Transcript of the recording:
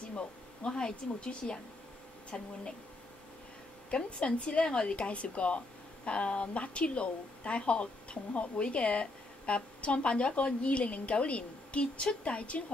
節目，我係節目主持人陳煥玲。咁上次咧，我哋介紹過滑鐵盧大學同學會嘅創辦咗一個2009年傑出大專學。